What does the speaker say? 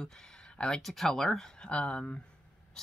I like to color.